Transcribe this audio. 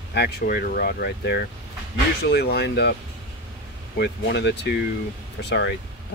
Actuator rod right there, usually lined up with one of the two, or sorry,